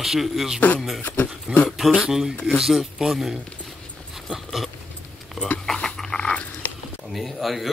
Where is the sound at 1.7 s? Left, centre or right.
Centre.